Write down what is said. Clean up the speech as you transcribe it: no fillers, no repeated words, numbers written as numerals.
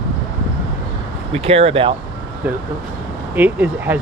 We care about. It has.